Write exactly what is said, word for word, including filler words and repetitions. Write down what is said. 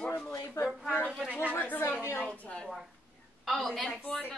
Normally, but We're probably gonna have we'll work around to stay the you. night before. It's Oh, and for like six. the.